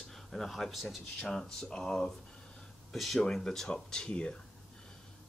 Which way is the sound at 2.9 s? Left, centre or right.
Centre.